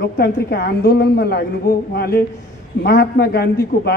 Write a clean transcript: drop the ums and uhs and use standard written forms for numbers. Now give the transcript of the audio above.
लोकतान्त्रिक आन्दोलनमा लाग्नुभयो। उहाँले महात्मा गान्धीको।